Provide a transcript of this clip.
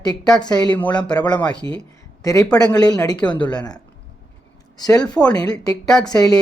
TikTok செயலி மூலம் பிரபலமாகி திரைப்படங்களில் நடிக்க வந்துள்ளனர். செல்போனில் டிக்டாக் செயலியை.